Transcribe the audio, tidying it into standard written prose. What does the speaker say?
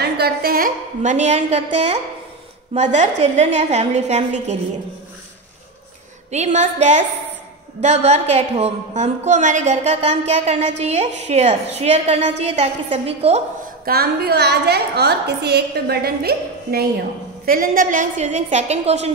Earn करते हैं, money earn करते हैं, मदर, चिल्ड्रन या फैमिली, फैमिली के लिए। We must dash the work at home. हमको हमारे घर का काम क्या करना चाहिए? शेयर, शेयर करना चाहिए ताकि सभी को काम भी आ जाए और किसी एक पे बर्डन भी नहीं हो। Fill in the blanks using second question.